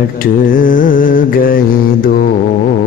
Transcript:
गए दो।